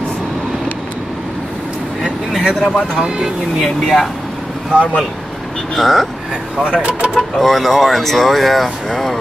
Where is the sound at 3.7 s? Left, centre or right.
Centre.